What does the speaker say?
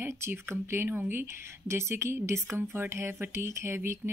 Chief complain होंगी, जैसे कि डिस्कम्फर्ट है, फटीग है, वीकनेस।